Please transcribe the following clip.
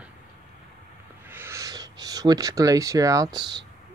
Switch Glacier out.